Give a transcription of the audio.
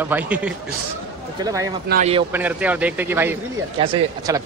भाई। तो चलो भाई हम अपना ये ओपन करते हैं और देखते हैं कि भाई कैसे अच्छा लगता है।